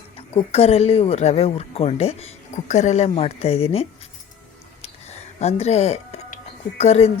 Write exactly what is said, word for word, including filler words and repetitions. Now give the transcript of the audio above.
ಕುಕ್ಕರಲ್ಲಿ ರವೆ ಹುರ್ಕೊಂಡೆ, ಕುಕ್ಕರಲ್ಲೇ ಮಾಡ್ತಾಯಿದ್ದೀನಿ. ಅಂದರೆ ಕುಕ್ಕರಿಂದ.